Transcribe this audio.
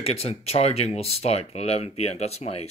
Tickets and charging will start at 11 p.m. That's my